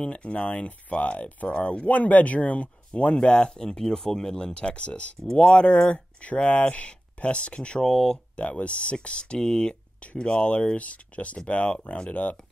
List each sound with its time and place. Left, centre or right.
0.0 s speech: left
5.2 s speech: centre
5.5 s speech: left; by 8.2 s centre
8.6 s speech: left